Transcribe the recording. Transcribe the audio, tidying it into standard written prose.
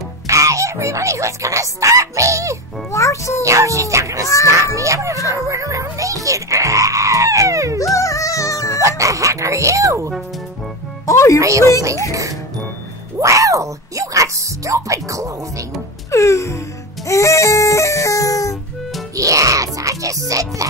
Hey, everybody, who's gonna stop me? Yoshi! Yoshi's not gonna stop me. I'm just gonna run around naked. What the heck are you? Are you Link? Well, you got stupid clothing. Yes, I just said that.